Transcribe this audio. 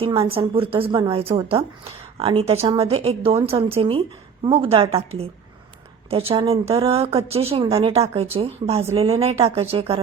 माणसांपुरतंच बनवायचं होतं. आणि त्याच्यामध्ये 1-2 चमचे मी मूग डाळ टाकले. त्याच्यानंतर कच्चे शेंगदाणे टाकायचे, भाजलेले नाही टाकायचे, कारण.